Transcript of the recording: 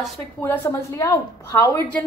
Aspect पूरा समझ लिया, how it.